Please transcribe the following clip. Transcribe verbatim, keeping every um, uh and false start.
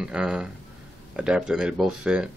uh, adapter, and they both fit.